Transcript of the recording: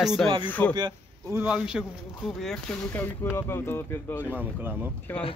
Udławił chłopie. Udławił się chłopie, jak się wykał i kurwa pełto dopierdolił. Siemano kolano. Siemano.